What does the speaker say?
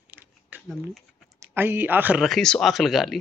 كلمني. أي آخر رخيص وآخر غالي.